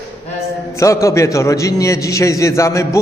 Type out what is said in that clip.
Co, kobieto, rodzinnie dzisiaj zwiedzamy.